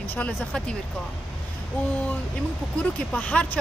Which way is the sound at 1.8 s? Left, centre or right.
Left.